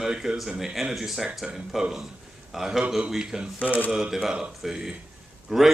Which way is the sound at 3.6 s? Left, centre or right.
Left.